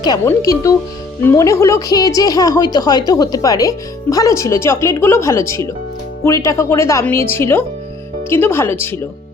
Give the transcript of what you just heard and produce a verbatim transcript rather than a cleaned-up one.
কেমন, কিন্তু মনে হলো খেয়ে যে হ্যাঁ, হয়তো হয়তো হতে পারে। ভালো ছিল, চকলেটগুলো ভালো ছিল। কুড়ি টাকা করে দাম নিয়েছিল, কিন্তু ভালো ছিল।